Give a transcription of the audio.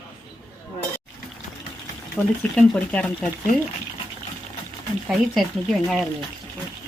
இப்போ வந்து சிக்கன் பொரிக்க ஆரம்பிச்சாச்சு. தயிர் சட்னிக்கு வெங்காயம் அரிஞ்சு வச்சுருக்கோம்.